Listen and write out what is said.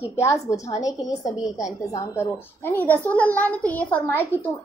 की प्यास बुझाने के लिए सबील का इंतज़ाम करो। यानी रसूल अल्लाह ने तो ये फरमाया कि तुम